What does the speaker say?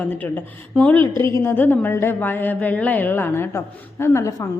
വന്നിട്ടുണ്ട്. മുകളിലിട്ടിരിക്കുന്നത് നമ്മളുടെ വെള്ള എള്ളാണ് കേട്ടോ. അത് നല്ല.